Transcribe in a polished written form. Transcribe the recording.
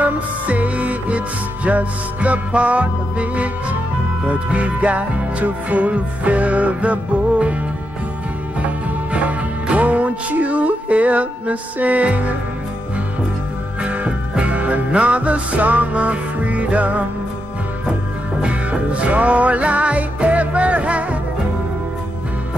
Say it's just a part of it, but we've got to fulfill the book. Won't you help me sing another song of freedom? 'Cause all I ever had.